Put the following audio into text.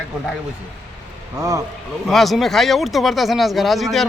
1 ঘন্টা আগে বসে। মাসুমে খাইয়া উঠতে পারতেছে না আজকে রাজিদের।